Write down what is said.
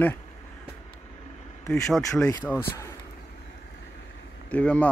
Die schaut schlecht aus. Die werden wir